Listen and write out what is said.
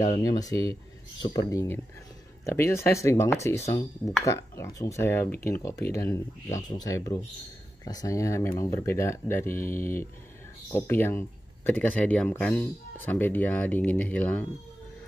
Dalamnya masih super dingin. Tapi saya sering banget sih iseng buka, langsung saya bikin kopi dan langsung saya brew. Rasanya memang berbeda dari kopi yang ketika saya diamkan sampai dia dinginnya hilang.